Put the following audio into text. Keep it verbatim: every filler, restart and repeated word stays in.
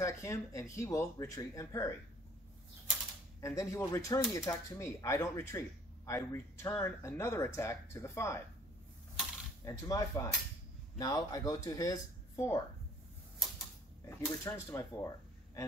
Attack him, and he will retreat and parry. And then he will return the attack to me. I don't retreat. I return another attack to the five and to my five. Now I go to his four, and he returns to my four. And